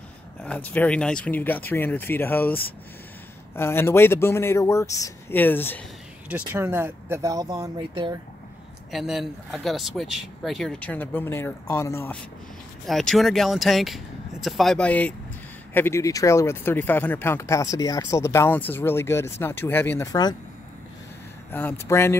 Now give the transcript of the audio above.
It's very nice when you've got 300 feet of hose. And the way the Boominator works is you just turn that valve on right there, and then I've got a switch right here to turn the Boominator on and off. 200 gallon tank. It's a 5x8 heavy duty trailer with a 3,500 pound capacity axle. The balance is really good. It's not too heavy in the front. It's brand new.